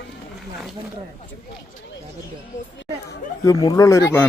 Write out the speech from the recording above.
ഇത് മുള്ളുള്ളൊരു പ്ലാന്റ്.